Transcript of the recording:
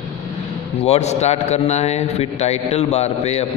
Word start करना है, फिर टाइटल बार पे।